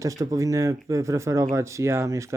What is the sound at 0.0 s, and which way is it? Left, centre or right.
Speech, right.